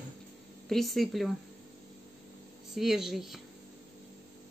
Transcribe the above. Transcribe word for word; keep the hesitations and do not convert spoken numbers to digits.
Присыплю свежий.